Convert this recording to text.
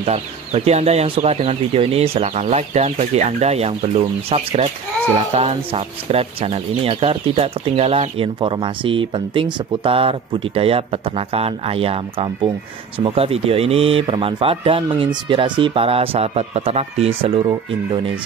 Bagi Anda yang suka dengan video ini, silahkan like, dan bagi Anda yang belum subscribe, silahkan subscribe channel ini agar tidak ketinggalan informasi penting seputar budidaya peternakan ayam kampung. Semoga video ini bermanfaat dan menginspirasi para sahabat peternak di seluruh Indonesia.